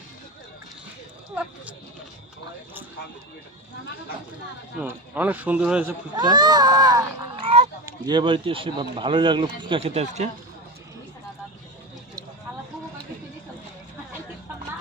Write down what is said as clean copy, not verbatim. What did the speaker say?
অনেক সুন্দর হয়েছে ফুচকা। বিয়ে বাড়িতে এসে ভালোই লাগলো ফুচকা খেতে আজকে।